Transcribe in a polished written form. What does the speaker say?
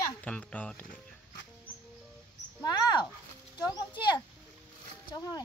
ចាំបន្តទៀត មកចូលក្នុងជាចូលក្នុង។